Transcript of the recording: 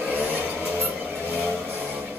(no speech)